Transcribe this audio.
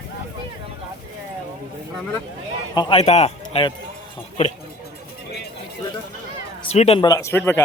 ಹಾಂ, ಆಯಿತಾ? 50. ಹಾಂ, ಕೊಡಿ. ಸ್ವೀಟ್ ಏನು ಬೇಡ. ಸ್ವೀಟ್ ಬೇಕಾ?